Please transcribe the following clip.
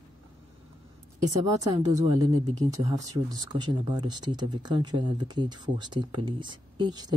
It's about time those who are learned begin to have serious discussion about the state of the country and advocate for state police. H.